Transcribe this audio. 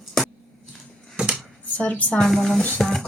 Sarıp sarmalamışlar.